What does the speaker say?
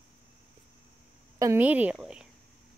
Immediately.